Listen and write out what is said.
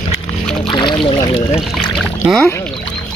Está pegando la libre. ¿Ah?